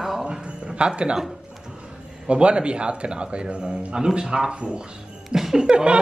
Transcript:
Haatkanaal. Maar wannabe haatkanaal kan je dan doen. Anouk's haatvlogs.